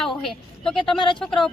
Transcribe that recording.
છે તો કે તમારા છોકરાઓ.